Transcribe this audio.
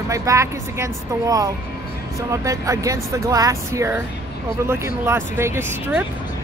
My back is against the wall, so I'm a bit against the glass here, overlooking the Las Vegas Strip.